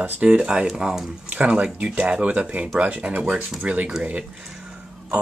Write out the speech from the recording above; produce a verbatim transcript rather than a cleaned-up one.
Dusted, I um kind of like you dab it with a paintbrush and it works really great.